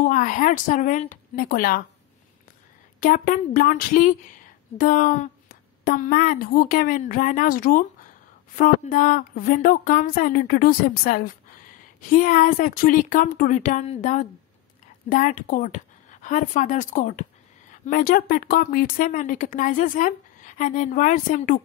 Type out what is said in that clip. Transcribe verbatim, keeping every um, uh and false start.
A head servant, Nicola. Captain Bluntschli, the, the man who came in Raina's room from the window, comes and introduces himself. He has actually come to return the that coat, her father's coat. Major Petkoff meets him and recognizes him and invites him to